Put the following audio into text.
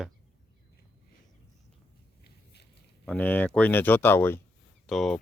અને કોઈને જોતા હોય તો.